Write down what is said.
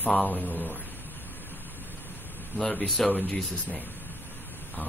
Following the Lord. Let it be so in Jesus' name.